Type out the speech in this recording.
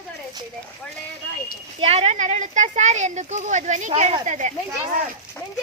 ದೊರೆಯುತ್ತಿದೆ, ಒಳ್ಳೆಯದಾಯಿತು. ಯಾರೋ ನರಳುತ್ತಾ "ಸಾರ್" ಎಂದು ಕೂಗುವ ಧ್ವನಿ ಕೇಳುತ್ತದೆ.